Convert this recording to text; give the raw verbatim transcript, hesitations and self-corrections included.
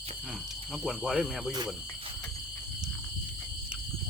อืมมากวนพอได้แม่บ่อยู่บัด